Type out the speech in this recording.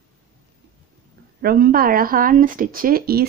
ரொம்ப அழகான ஸ்டிச்சு.